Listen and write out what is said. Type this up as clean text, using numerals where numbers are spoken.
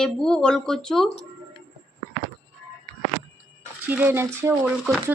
লেবু, ওলকচু চিড়ে এনেছে, ওলকচু।